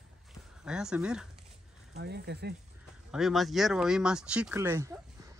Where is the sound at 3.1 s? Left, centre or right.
Centre.